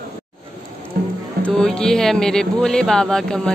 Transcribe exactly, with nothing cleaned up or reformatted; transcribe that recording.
तो ये है मेरे भोले बाबा का मंदिर।